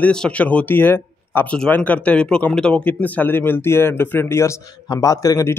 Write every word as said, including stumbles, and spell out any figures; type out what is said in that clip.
Structure होती है, आप जो ज्वाइन करते हैं विप्रो कंपनी तो आपको कितनी सैलरी मिलती है डिफरेंट ईयर्स, हम बात करेंगे।